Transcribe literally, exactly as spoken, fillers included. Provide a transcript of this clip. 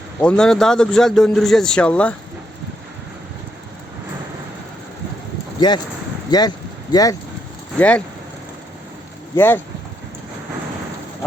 Onları daha da güzel döndüreceğiz inşallah. Gel, gel, gel, gel, gel.